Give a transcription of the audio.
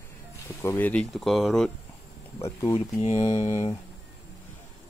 Tukar bearing, tukar rod. Lepas tu dia punya.